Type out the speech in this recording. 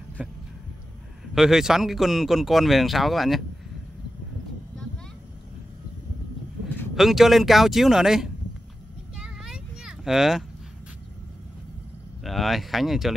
Hơi hơi xoắn cái con về đằng sau các bạn nhé. Hưng cho lên cao chiếu nữa đi. Rồi Khánh cho.